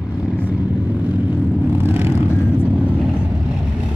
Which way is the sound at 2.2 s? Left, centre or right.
Left.